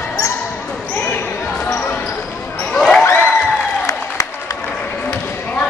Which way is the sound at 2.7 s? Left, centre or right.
Centre.